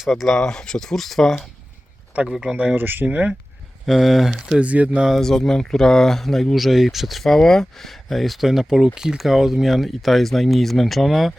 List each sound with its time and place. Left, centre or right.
0.0 s speech: centre
0.3 s speech: centre
2.2 s speech: centre
2.7 s speech: right
3.8 s speech: centre
4.5 s speech: right
5.2 s speech: centre
7.3 s speech: centre